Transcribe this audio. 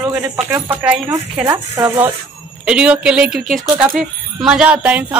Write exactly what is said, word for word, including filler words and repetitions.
लोगों ने पकड़म पकड़ाई ना खेला थोड़ा बहुत रियो के लिए, क्योंकि इसको काफी मजा आता है इन सब।